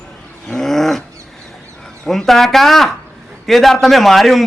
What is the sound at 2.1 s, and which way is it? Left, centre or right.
A man's voice, centre.